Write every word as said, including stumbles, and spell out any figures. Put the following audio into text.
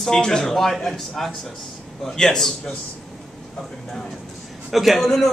Teachers are Y X axis, but Yes. it was just up and down. Okay. No, no, no.